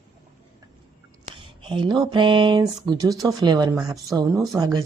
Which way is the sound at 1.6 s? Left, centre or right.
Right.